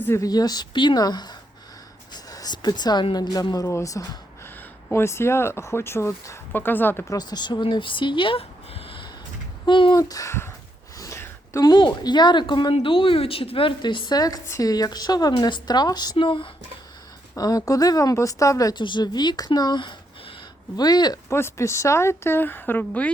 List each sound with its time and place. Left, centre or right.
0.3 s a woman's voice: left
3.7 s a woman's voice: left
4.9 s speech: left
7.1 s speech: left
9.6 s speech: left
10.0 s a woman's voice: left
10.9 s a sound: left
11.6 s a woman's voice: left
14.4 s speech: left
14.7 s a woman's voice: left
17.3 s a woman's voice: left
18.7 s speech: left
20.7 s a woman's voice: left
21.2 s speech: left